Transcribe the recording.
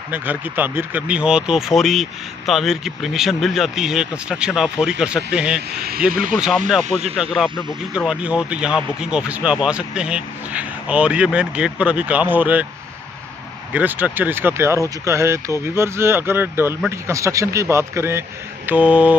अपने घर की तामीर करनी हो तो फौरी तामीर की परमिशन मिल जाती है, कंस्ट्रक्शन आप फौरी कर सकते हैं। ये बिल्कुल सामने अपोजिट, अगर आपने बुकिंग करवानी हो तो यहाँ बुकिंग ऑफिस में आप आ सकते हैं। और ये मेन गेट पर अभी काम हो रहा है, ग्रे स्ट्रक्चर इसका तैयार हो चुका है। तो व्यूवर्स, अगर डेवलपमेंट की कंस्ट्रक्शन की बात करें तो।